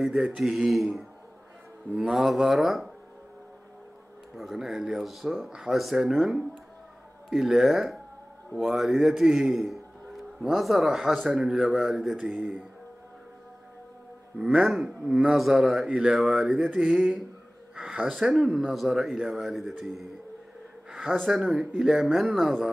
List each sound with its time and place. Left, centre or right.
0.4 s speech: centre
4.4 s a man's voice: centre
12.2 s speech: right
14.4 s speech: centre
15.9 s speech: centre
16.2 s speech: centre
17.7 s a sound: centre
18.0 s speech: centre
21.3 s speech: centre